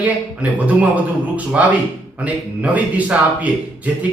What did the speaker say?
અને વધુમાં વધુ વૃક્ષ વાવી અને એક નવી દિશા આપીએ, જેથી